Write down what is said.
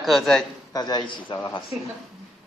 课再大家一起找老师。